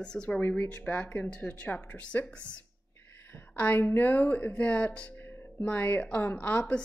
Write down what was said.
This is where we reach back into chapter 6. I know that my opposite